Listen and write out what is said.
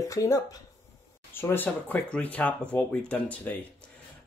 Clean up. So let's have a quick recap of what we've done today.